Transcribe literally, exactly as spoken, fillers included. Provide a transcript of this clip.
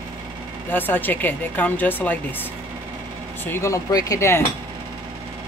That's attiéké. They come just like this. So you're gonna break it down.